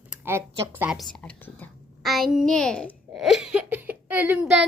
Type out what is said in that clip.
Evet, çok güzel bir şarkıydı. Anne. Ölümden.